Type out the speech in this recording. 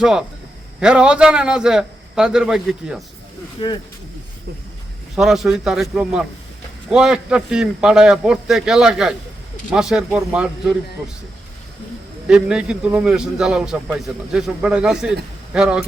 হেরাও জানে না যে তাদের ভাগ্যে কি আছে। সরাসরি তারেক রহমান কয়েকটা টিম পাড়ায় প্রত্যেক এলাকায় মাসের পর মাস জরিপ করছে। এমনি কিন্তু নমিনেশন জালাল সাহেব পাইছে না, যেসব বেড়াই নাসির হেরাও।